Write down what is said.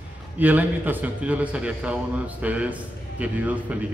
Y es la invitación que yo les haría a cada uno de ustedes, queridos feligreses.